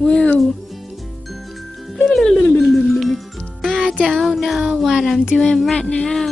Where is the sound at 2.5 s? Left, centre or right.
Centre.